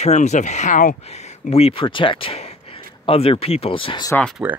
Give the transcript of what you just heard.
Terms of how we protect other people's software.